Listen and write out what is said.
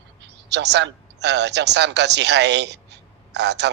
จั่งซั้นก็สิให้ทาง